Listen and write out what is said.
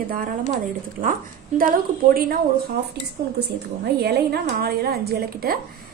தாராளமாக அதை எடுத்துக்கலாம். இந்த அளவுக்கு பொடினா ஒரு ஹாஃப் டீஸ்பூனுக்கு சேர்த்துக்கோங்க. இலைனா 4 இலை 5 இலை கிட்ட.